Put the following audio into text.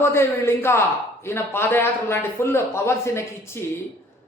కాకపోతే వీళ్ళు ఇంకా ఈయన పాదయాత్ర లాంటి ఫుల్ పవర్స్ ఈయనకి ఇచ్చి.